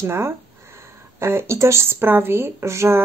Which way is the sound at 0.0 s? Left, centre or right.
Right.